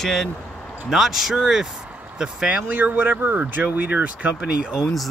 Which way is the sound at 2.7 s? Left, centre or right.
Right.